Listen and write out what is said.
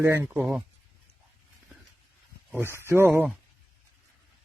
Маленького. Ось цього.